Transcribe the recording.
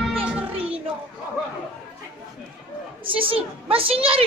Teatrino. Sì, ma signori,